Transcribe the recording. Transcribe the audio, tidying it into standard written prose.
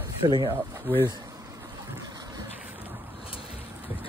Filling it up with